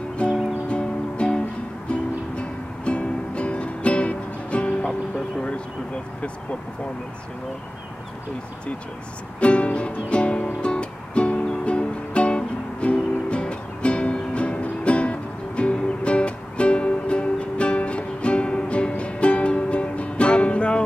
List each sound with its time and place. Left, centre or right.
0.7 s music: left
9.4 s music: left